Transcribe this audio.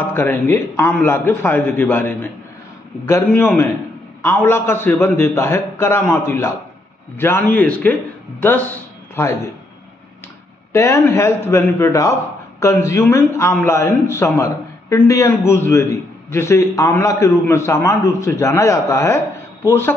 बात करेंगे आंवला के फायदे के बारे में। गर्मियों में आंवला का सेवन देता है करामाती लाभ। जानिए इसके 10 फायदे। 10 health benefit of consuming amla in summer. Indian gooseberry, जिसे आंवला के रूप में सामान्य रूप से जाना जाता है, पोषक।